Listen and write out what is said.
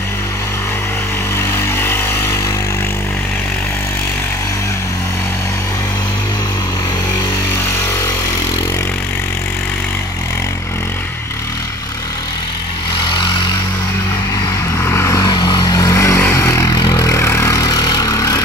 (no speech)